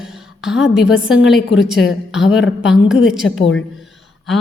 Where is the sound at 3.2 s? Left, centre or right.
Left.